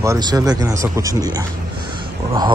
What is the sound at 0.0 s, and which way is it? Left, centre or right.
Speech, centre.